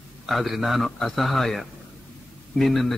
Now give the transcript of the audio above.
ಆದ್ರೆ ನಾನು ಅಸಹಾಯ. ನಿನ್ನನ್ನು.